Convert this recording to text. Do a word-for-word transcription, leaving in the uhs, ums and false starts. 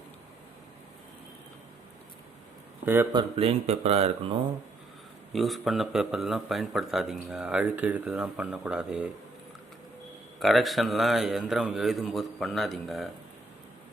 Paper plain பேப்பராக இருக்கணும். Use பண்ண பேப்பர்லாம் பயன்படுத்தாதீங்க. அழுக்கு இழுக்கெல்லாம் பண்ணக்கூடாது. கரெக்ஷன்லாம் எந்திரம் எழுதும்போது பண்ணாதீங்க.